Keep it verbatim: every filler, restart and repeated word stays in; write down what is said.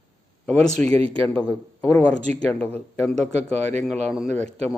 അവർ സ്വീകരിക്കേണ്ടത്, അവർ വർജിക്കേണ്ടത് എന്തൊക്കെ കാര്യങ്ങളാണെന്ന് വ്യക്തമായി.